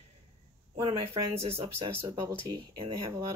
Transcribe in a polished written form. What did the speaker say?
One of my friends is obsessed with bubble tea, and they have a lot